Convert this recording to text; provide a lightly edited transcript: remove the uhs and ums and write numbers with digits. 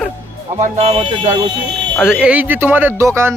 আমার নাম হচ্ছে জয় বসু। আচ্ছা, এই যে তোমাদের দোকান।